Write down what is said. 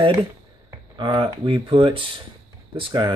We put this guy on.